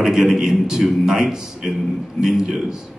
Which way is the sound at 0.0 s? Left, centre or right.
Centre.